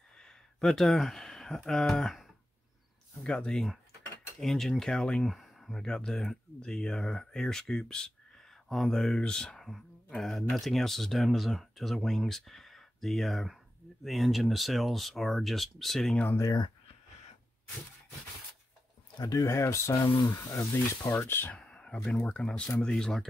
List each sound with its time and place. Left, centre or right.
0.2 s speech: centre
3.3 s speech: centre
8.6 s speech: centre
19.4 s speech: left
21.1 s speech: left
21.5 s speech: left